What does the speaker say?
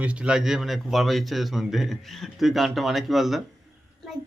মিষ্টি লাগছে, মানে খুব বারবার ইচ্ছে হচ্ছে শুনতে। তুই গানটা মানে কি বলতো?